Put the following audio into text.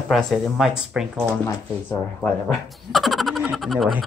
Press it, it might sprinkle on my face or whatever. Anyway.